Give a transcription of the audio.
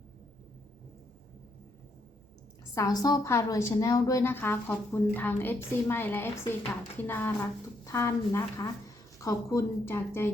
สาวโซ่พารวย Channel ด้วยนะคะ ขอบคุณทาง FC ใหม่และ FC เก่าที่น่ารักทุกท่านนะคะ ขอบคุณจากใจ